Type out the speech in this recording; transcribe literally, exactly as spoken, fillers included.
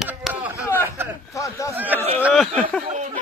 Fantastic.